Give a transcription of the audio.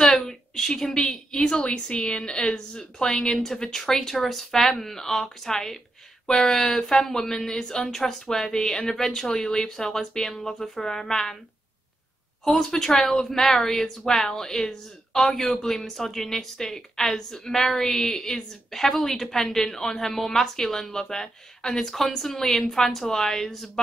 So she can be easily seen as playing into the traitorous femme archetype, where a femme woman is untrustworthy and eventually leaves her lesbian lover for a man. Hall's portrayal of Mary as well is arguably misogynistic, as Mary is heavily dependent on her more masculine lover and is constantly infantilised.